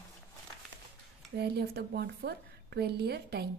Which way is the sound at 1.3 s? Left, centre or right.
Right.